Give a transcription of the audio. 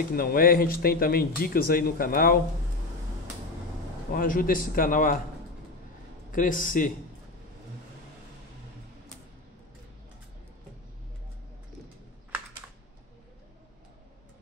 Que não é. A gente tem também dicas aí no canal. Então ajuda esse canal a crescer.